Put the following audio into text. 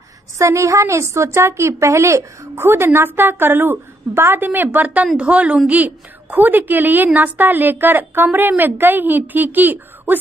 स्नेहा ने सोचा कि पहले खुद नाश्ता कर लूं, बाद में बर्तन धो लूंगी। खुद के लिए नाश्ता लेकर कमरे में गई ही थी कि।